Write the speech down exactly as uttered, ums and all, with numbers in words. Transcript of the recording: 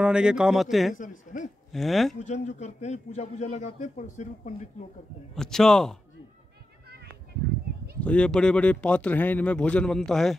बनाने के काम आते हैं। हैं? पूजन जो करते हैं, पूजा पूजा लगाते हैं, पर सिर्फ पंडित लोग करते हैं। अच्छा, तो ये बड़े बड़े पात्र हैं, इनमें भोजन बनता है।